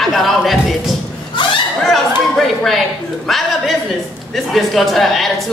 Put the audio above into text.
I got on that bitch. We're on spring break, right? Mind my business. This bitch gonna try to have attitude.